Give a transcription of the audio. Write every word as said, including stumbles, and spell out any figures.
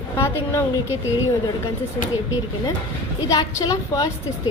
பார்த்தீங்கன்னா உங்களுக்கே தெரியும் இதோட கன்சிஸ்டன்சி எப்படி இருக்குன்னு. இது ஆக்சுவலாக ஃபர்ஸ்ட் ஸ்டேஜ்.